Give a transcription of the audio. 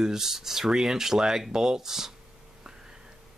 Use 3-inch lag bolts.